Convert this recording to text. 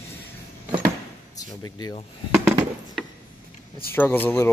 It's no big deal. It struggles a little.